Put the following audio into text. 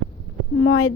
ময়দা।